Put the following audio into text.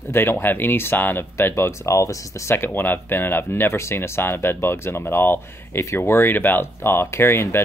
They don't have any sign of bed bugs at all. This is the second one I've been in. I've never seen a sign of bed bugs in them at all. If you're worried about carrying bed